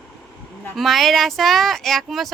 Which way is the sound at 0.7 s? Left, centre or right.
Centre.